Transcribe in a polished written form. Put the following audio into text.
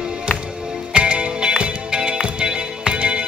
(no speech)